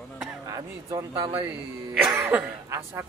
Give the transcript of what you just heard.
हामी जनतालाई आशा।